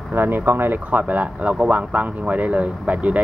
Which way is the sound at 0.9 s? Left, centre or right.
Right.